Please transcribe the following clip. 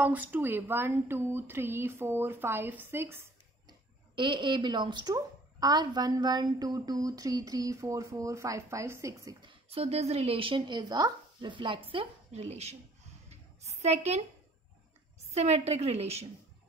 Belongs to A, 1, 2, 3, 4, 5, 6. A A belongs to R, 1, 1, 2, 2, 3, 3, 4, 4, 5, 5, 6, 6. So this relation is a reflexive relation. Second, symmetric relation.